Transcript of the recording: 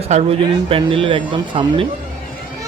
সার্বজনীন প্যান্ডেলের একদম সামনে।